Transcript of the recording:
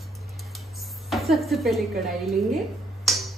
सबसे पहले कढ़ाई लेंगे।